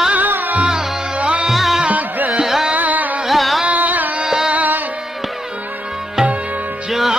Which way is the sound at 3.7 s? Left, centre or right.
Right.